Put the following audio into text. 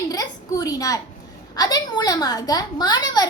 என்று கூறினார். அதன் மூலமாக மாணவர்.